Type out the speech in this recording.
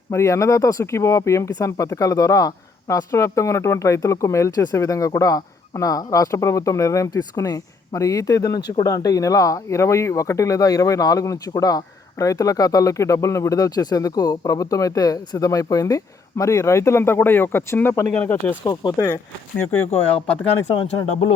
మరి అన్నదాత సుఖీభవ, పిఎం కిసాన్ పథకాల ద్వారా రాష్ట్ర వ్యాప్తంగా ఉన్నటువంటి రైతులకు మేలు చేసే విధంగా కూడా మన రాష్ట్ర ప్రభుత్వం నిర్ణయం తీసుకుని, మరి ఈ తేదీ నుంచి కూడా, అంటే ఈ నెల 21 లేదా 24 నుంచి కూడా రైతుల ఖాతాల్లోకి డబ్బులను విడుదల చేసేందుకు ప్రభుత్వం అయితే సిద్ధమైపోయింది. మరి రైతులంతా కూడా ఈ యొక్క చిన్న పని కనుక చేసుకోకపోతే మీ యొక్క పథకానికి సంబంధించిన డబ్బులు.